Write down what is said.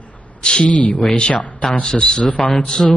其以为孝，当时十方诸。